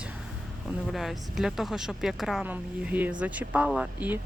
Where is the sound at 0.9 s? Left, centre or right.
Centre.